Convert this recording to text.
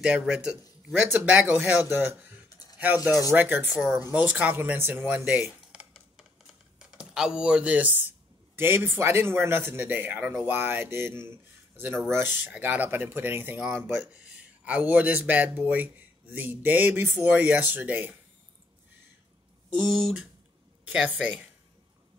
That Red Tobacco held the record for most compliments in one day. I wore this day before. I didn't wear nothing today. I don't know why I didn't. I was in a rush. I got up. I didn't put anything on, but I wore this bad boy the day before yesterday. Oud Cafe.